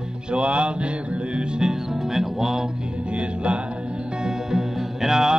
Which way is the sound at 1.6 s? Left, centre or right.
Centre.